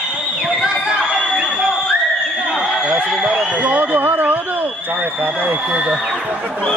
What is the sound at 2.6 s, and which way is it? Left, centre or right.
A man's voice, centre.